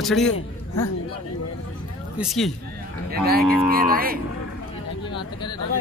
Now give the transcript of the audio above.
बछड़ी है इसकी।